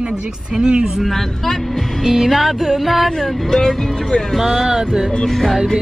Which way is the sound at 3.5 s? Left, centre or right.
Centre.